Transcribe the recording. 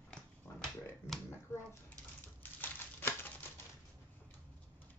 Andrei Makarov.